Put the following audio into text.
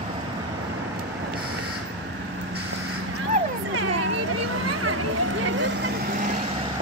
Hello, are you alright? Yeah, good, thank you.